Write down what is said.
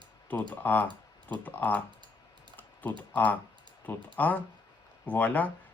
Тут А, тут А, тут А, тут А. Вуаля.